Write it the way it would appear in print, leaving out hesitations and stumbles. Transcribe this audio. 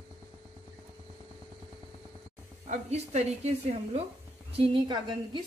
अब इस तरीके से हम लोग चीनी का गंदगी।